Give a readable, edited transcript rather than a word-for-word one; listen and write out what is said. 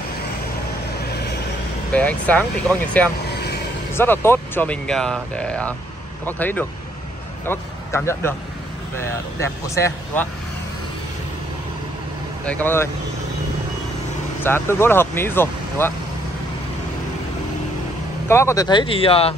Về ánh sáng thì các bác nhìn xem rất là tốt cho mình để các bác thấy được, các bác cảm nhận được về độ đẹp của xe, đúng không ạ? Đây các bác ơi, giá tương đối là hợp lý rồi, đúng không ạ? Các bác có thể thấy thì